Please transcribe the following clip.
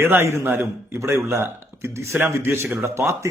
ഏതായിരുന്നാലും ഇവിടെയുള്ള ഇസ്ലാം വിദ്വേഷികളുടെ താത്വിക